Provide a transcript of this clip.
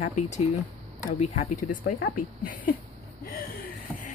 Happy to display happy.